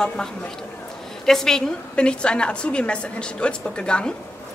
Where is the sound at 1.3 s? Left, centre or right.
Centre.